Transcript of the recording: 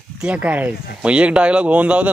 ते करायचं. मग एक डायलॉग होऊन जाऊ दे.